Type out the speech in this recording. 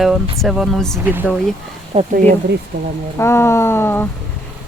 Он це воно з'їдає. Та то я бризкала, мабуть. А.